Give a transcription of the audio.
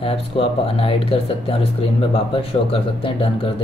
Apps को आप unhide कर सकते हैं और स्क्रीन में वापस शो कर सकते हैं। डन कर।